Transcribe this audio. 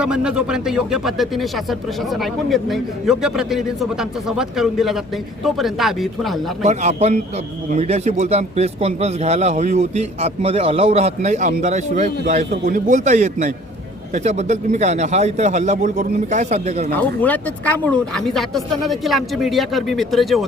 म्हणणं जोपर्यंत योग्य पद्धतीने शासन प्रशासन ऐकून घेत नाही, योग्य प्रतिनिधींसोबत आमचा संवाद करून दिला जात नाही, तोपर्यंत आम्ही इथून हलणार नाही. पण आपण मीडियाशी बोलताना प्रेस कॉन्फरन्स घ्यायला हवी होती. आतमध्ये अलाव राहत नाही, आमदाराशिवाय डायसवर कोणी बोलता येत नाही. त्याच्याबद्दल तुम्ही काय नाही, हा इथं हल्लाबोल करून तुम्ही काय साध्य करणार? अहो, मुळातच का म्हणून आम्ही जात असताना देखील आमचे मीडियाकर्मी मित्र जे होते.